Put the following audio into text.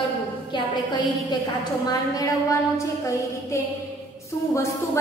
કરવું કે આપણે કઈ રીતે કાચો માલ મેળવવાનો છે, કઈ રીતે શું વસ્તુ.